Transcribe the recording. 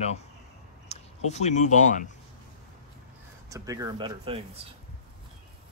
Hopefully move on to bigger and better things.